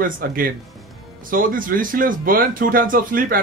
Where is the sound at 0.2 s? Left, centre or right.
Right.